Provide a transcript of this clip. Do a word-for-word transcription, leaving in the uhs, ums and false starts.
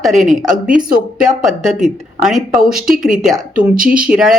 तऱ्हेने अगदी सोप्या पद्धतीत आणि पौष्टिकरित्या तुमची शिराळ्या.